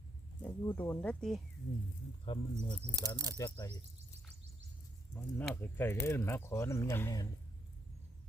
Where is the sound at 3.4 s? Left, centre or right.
Centre.